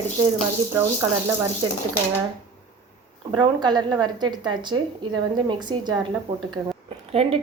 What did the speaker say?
எடுத்து இது மாதிரி ப்ரௌன் கலரில் வறுத்து எடுத்துக்கோங்க. ப்ரௌன் கலரில் வறுத்து எடுத்தாச்சு. இதை வந்து மிக்சி ஜாரில் போட்டுக்கோங்க. 2.